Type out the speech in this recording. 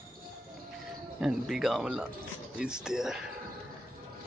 And big amla is there.